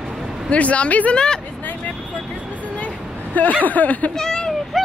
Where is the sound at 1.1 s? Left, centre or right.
Left.